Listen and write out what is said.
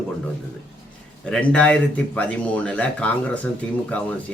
கொண்டு வந்தது. 2013 காங்கிரஸும் திமுகவும்.